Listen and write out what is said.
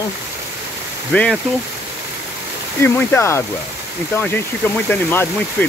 Vento e muita água. Então a gente fica muito animado, muito feliz.